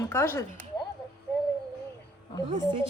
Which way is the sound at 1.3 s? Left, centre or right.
Centre.